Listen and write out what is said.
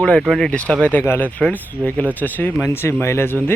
కూడా ఎటువంటి డిస్టర్బ్ అయితే కాలేదు ఫ్రెండ్స్. వెహికల్ వచ్చేసి మంచి మైలేజ్ ఉంది.